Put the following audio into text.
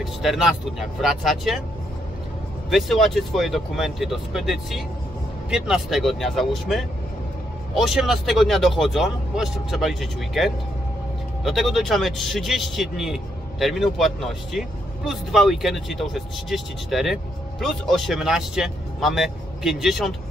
W 14 dniach wracacie, wysyłacie swoje dokumenty do spedycji, 15 dnia załóżmy, 18 dnia dochodzą, bo jeszcze trzeba liczyć weekend. Do tego doliczamy 30 dni terminu płatności, plus 2 weekendy, czyli to już jest 34, plus 18, mamy 50.